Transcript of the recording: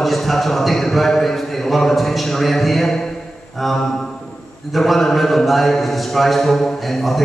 Just touch on, I think the boat ramps need a lot of attention around here. The one in Redland Bay is disgraceful, and I think